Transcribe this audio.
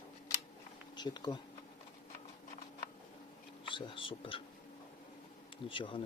Чітко. Все супер. Нічого не.